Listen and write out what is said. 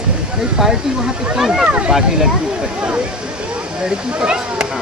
नहीं, पार्टी वहाँ पे कौन? पार्टी लड़की पक्ष। लड़की पक्ष। हाँ।